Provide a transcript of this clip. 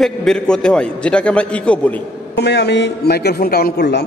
Effect বের করতে হয়, যেটাকে আমরা ইকো বলি। প্রথমে আমি মাইক্রোফোনটা অন করলাম।